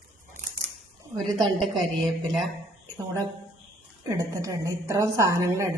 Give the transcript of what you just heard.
ഒരു തണ്ട് കരിവേപ്പില ഇതുകൂടെ എടുത്തിട്ടുണ്ട്. ഇത്രയും സാധനങ്ങൾ.